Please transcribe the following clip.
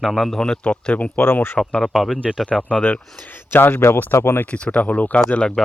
নানান ধরনের তথ্য এবং পরামর্শ আপনারা পাবেন, যেটাতে আপনাদের চাষ ব্যবস্থাপনায় কিছুটা হলেও কাজে লাগবে।